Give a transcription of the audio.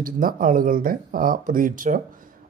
ആളുകളുടെ ആ പ്രതീക്ഷ.